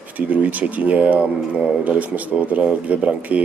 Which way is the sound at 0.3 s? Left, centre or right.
Right.